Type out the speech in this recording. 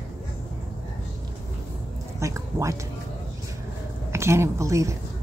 Like, what? I can't even believe it.